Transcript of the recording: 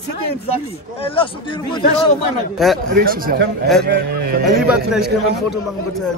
Ey, lass uns den Ruhe. Herr Lieberknecht, können wir ein Foto machen, bitte?